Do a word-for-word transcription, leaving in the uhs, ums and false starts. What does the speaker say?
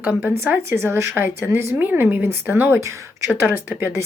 Компенсації залишається незмінним і він становить чотириста п'ятдесят.